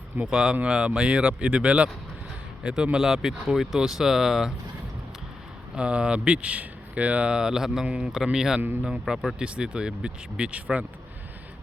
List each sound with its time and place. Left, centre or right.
0.3 s speech: centre
5.7 s speech: centre